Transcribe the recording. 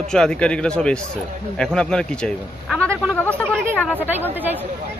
উচ্চ আধিকারিকরা সব এসছে, এখন আপনারা কি চাইবেন? আমাদের কোনো ব্যবস্থা করে দিক, আমরা সেটাই বলতে চাইছি।